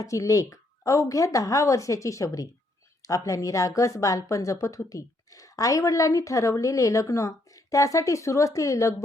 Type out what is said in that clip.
लेक अवघ्या 10 वर्षाची शबरी आपल्या निरागस बालपण जपत होती. आईवडिलांनी ठरवलेले लग्न, त्यासाठी सुरू असलेली.